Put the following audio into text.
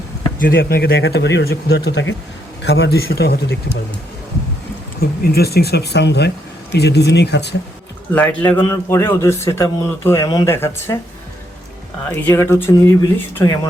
যদি আপনাকে দেখাতে পারি, ওর যে ক্ষুধার্ত থাকে, খাবার দৃশ্যটাও হয়তো দেখতে পারবেন। খুব ইন্টারেস্টিং সব সাউন্ড হয়। এই যে দুজনেই খাচ্ছে। লাইট লাগানোর পরে ওদের সেট মূলত এমন দেখাচ্ছে। এই জায়গাটা হচ্ছে নিরিবিলি, সুতরাং এমন।